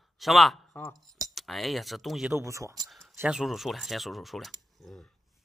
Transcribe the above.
行吧？好。哎呀，这东西都不错，先数数数量，先数数数量。嗯。